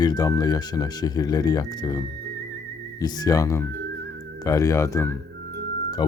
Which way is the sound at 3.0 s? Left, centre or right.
Centre.